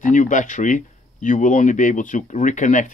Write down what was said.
The new battery, you will only be able to reconnect.